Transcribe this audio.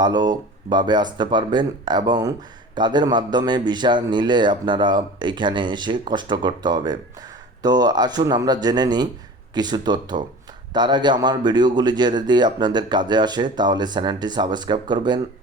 ভালোভাবে আসতে পারবেন এবং কাদের মাধ্যমে ভিসা নিলে আপনারা এখানে এসে কষ্ট করতে হবে। তো আসুন আমরা জেনে নিই কিছু তথ্য। তার আগে আমার ভিডিওগুলি যদি আপনাদের কাজে আসে তাহলে চ্যানেলটি সাবস্ক্রাইব করবেন।